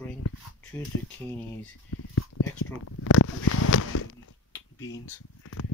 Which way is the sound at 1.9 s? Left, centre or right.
Left.